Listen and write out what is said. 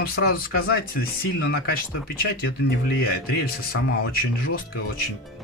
Сразу сказать, сильно на качество печати это не влияет. Рельса сама очень жесткая, очень